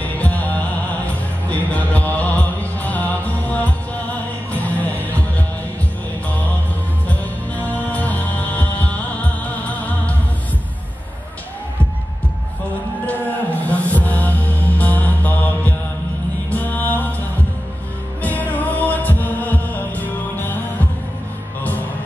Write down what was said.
ได้ ติดรอวิชาหัวใจแก้อย่างไรช่วยบอกเถิดนา ฝนเริ่มพรำพรำมาตอกย้ำให้หนาวใจ ไม่รู้ว่าเธออยู่ไหน บอก